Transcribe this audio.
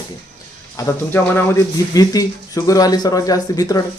आता तुमच्या मनामध्ये भीती, शुगरवाले सर्वात जास्त भित्रड.